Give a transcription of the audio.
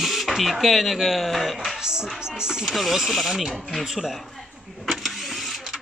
底盖那个四颗螺丝把它拧出来。